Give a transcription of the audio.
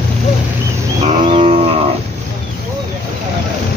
(no speech)